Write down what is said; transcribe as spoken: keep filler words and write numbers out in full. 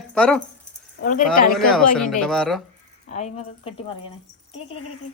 പാറു. പാറുവിനെ അവസരം ഉണ്ട് പാറു. ആയിമ കെട്ടി മറിയണേ. കിളി കിളി കിളി.